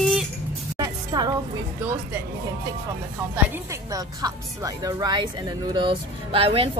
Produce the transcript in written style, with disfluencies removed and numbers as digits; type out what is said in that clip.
Let's start off with those that you can take from the counter. I didn't take the cups like the rice and the noodles, but I went for